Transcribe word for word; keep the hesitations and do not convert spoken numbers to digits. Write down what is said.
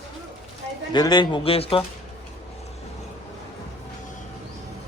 జల్దీ ముగ్గు వేసుకో.